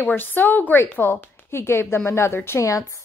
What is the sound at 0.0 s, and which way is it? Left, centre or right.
A woman's voice, left.